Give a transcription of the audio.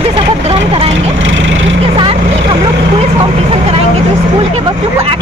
भी शपथ ग्रहण कराएंगे। इसके साथ ही हम लोग क्विज कॉम्पिटिशन कराएंगे जो स्कूल के बच्चों को।